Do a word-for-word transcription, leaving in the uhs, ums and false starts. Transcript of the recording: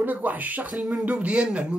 لك واحد الشخص المندوب ديالنا.